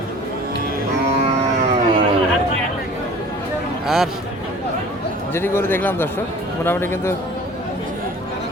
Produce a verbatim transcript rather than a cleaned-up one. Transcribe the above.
আর যেটি করে দেখলাম দর্শক, মোটামুটি কিন্তু।